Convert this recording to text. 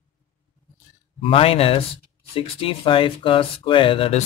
minus 65 का square, that is